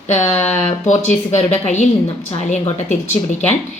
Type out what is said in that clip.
പോർച്ചുഗീസുകാരുടെ കയ്യിൽ നിന്നും ചാലിയംകോട്ട തിരിച്ചു പിടിക്കാൻ.